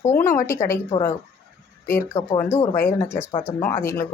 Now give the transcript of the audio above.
போன வாட்டி கடைக்கு போகிற இருக்கப்போ வந்து ஒரு வைர நெக்லஸ் பார்த்துருந்தோம். அது எங்களுக்கு.